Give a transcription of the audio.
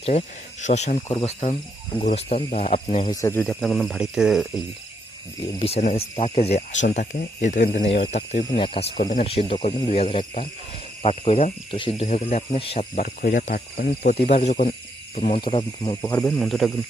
শ্মশান, কবরস্থান, গোরস্থান বা আপনি হয়েছে যদি আপনার কোনো বাড়িতে এই বিছানায় থাকে যে আসন থাকে, এই ধরনের থাকতে হইব না, কাজ করবেন আর সিদ্ধ করবেন 2001 বার পাঠ কইরা। তো সিদ্ধ হয়ে গেলে আপনি 7 বার কইরা পাঠ করবেন। প্রতিবার যখন মন্ত্রটা পড়বেন, মন্ত্রটা একদম।